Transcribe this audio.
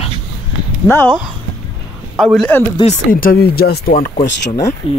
Now, I will end this interview just one question. Eh?